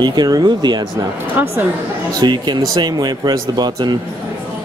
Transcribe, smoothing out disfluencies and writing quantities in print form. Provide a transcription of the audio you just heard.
You can remove the ads now. Awesome. So you can the same way press the button.